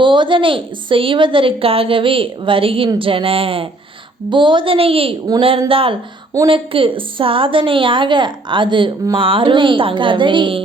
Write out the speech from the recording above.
போதனை செய்வதற்காகவே வருகின்றன. போதனையை உணர்ந்தால் உனக்கு சாதனையாக அது மாறும் தங்கமே.